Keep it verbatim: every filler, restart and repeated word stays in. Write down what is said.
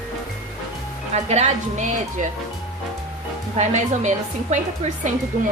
A grade média vai mais ou menos cinquenta por cento de um